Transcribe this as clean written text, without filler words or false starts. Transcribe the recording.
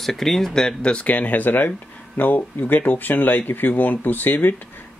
Screens that the scan has arrived. Now you get option like if you want to save it.